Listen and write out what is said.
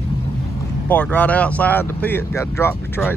Parked right outside the pit. Got to drop the trailer.